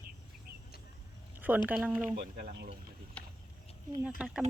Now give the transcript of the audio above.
ฝนกำลังลง ฝนกำลังลงพอดี นี่นะคะกำ